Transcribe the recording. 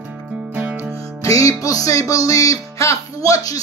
People say believe half what you